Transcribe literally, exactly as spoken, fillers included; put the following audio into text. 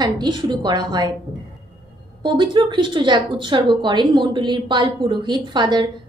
অনুষ্ঠানটি শুরু করা হয়। পবিত্র খ্রিস্টযাগ উৎসর্গ করেন মণ্ডলীর পাল পুরোহিত ফাদার।